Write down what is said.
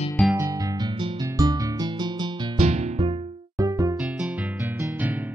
(no speech)